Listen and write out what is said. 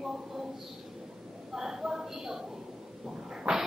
Importante para a tua vida, Altair.